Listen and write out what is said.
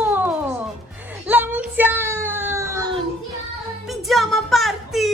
La Mulți ani! Pigiama party!